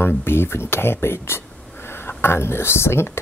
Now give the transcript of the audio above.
Beef and cabbage on the St.